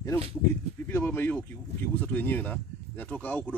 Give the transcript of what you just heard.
Yaani pilipili ambayo imeiva ukigusa tu yenyewe na inatoka au.